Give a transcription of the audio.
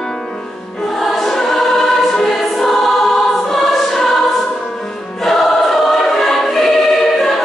The church with songs must shout, no door can keep them.